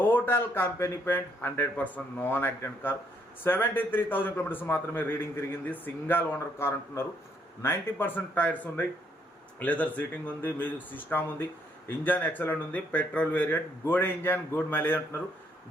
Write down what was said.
Total company paint, 100% non accident car. 73,000 kilometers మాత్రమే reading తిరిగింది. Single owner car అంటున్నారు. 90% tyres ఉన్నాయి. లెదర్ సీటింగ్ ఉంది, మ్యూజిక్ సిస్టమ్ ఉంది, ఇంజన్ ఎక్సలెంట్ ఉంది. Petrol variant, good engine, good mileage అంటున్నారు.